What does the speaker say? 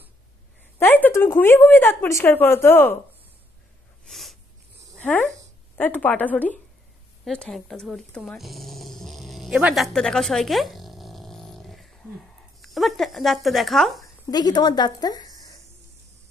তাই তো, তুমি ঘুমিয়ে ঘুমিয়ে দাঁত পরিষ্কার করো তো। হ্যাঁ, তাই একটু পাটা ধরি, ঠ্যাংটা ধরি তোমার। এবার দাঁতটা দেখাও সবাইকে, এবার দাঁতটা দেখাও দেখি তোমার দাঁতটা।